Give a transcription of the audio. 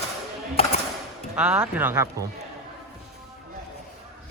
ป๊าดพี่น้องครับผม